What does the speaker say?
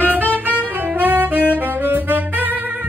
(no speech)